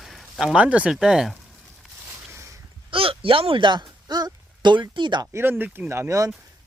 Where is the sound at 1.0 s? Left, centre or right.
Centre.